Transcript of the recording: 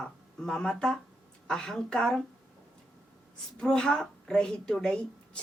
మమత, అహంకారం, స్పృహ రహితుడై.